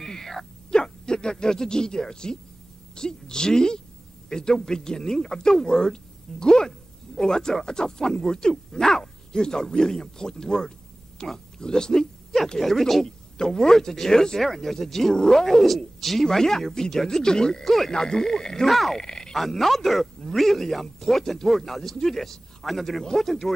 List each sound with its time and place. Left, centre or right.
0.0 s a sound: centre
0.7 s a man's voice: centre
12.5 s speech: centre
18.9 s speech: centre
19.3 s speech: centre